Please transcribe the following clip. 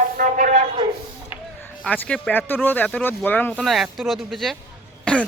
আজকে এত রোদ, এত রোদ বলার মতো না, এত রোদ উঠেছে।